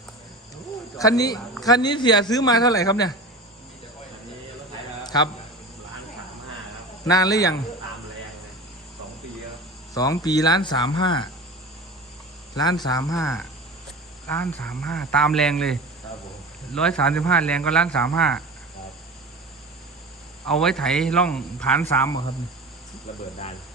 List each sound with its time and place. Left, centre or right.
0.5 s cricket: centre
1.6 s speech: centre
5.0 s a sound: centre
7.0 s speech: centre
9.9 s speech: centre
12.5 s speech: centre
20.5 s speech: centre